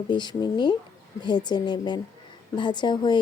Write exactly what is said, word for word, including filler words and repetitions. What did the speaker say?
বিশ মিনিট ভেজে নেবেন। ভাজা হয়ে।